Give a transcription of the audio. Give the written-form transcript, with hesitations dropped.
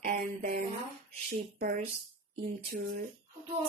And then she burst into